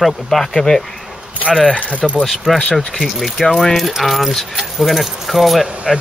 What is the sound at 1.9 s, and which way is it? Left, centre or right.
Speech, right.